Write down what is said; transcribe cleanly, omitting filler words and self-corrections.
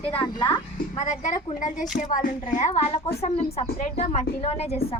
దాంట్లో మా దగ్గర కుండలు చేసే వాళ్ళు ఉంటారు కదా, వాళ్ళ కోసం మేము సపరేట్గా మట్టిలోనే చేస్తాం.